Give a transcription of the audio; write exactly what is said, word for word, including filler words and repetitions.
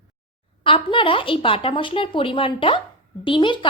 আপনারা এই বাটা মশলার পরিমাণটা ডিমের।